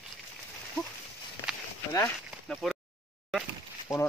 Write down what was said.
Ano na? Puno.